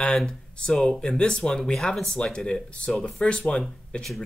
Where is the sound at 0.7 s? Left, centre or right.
Centre.